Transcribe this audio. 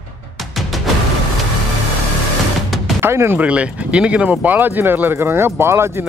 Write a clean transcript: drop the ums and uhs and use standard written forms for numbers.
Hi நண்பர்களே, இன்றைக்கி நம்ம பாலாஜி நகரில் இருக்கிறோங்க. பாலாஜி.